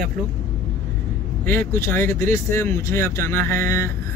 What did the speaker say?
आप लोग। ये कुछ आगे का दृश्य है। मुझे अब जाना है।